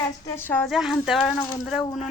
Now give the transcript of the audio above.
গ্যাসটা সহজে আনতে পারে না বন্ধুরা, উনুন।